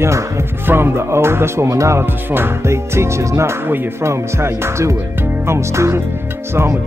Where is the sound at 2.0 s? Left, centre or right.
Right.